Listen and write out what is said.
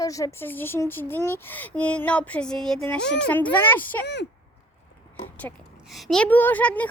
Że przez 10 dni, no przez 11 czy tam 12. Czekaj. Nie było żadnych.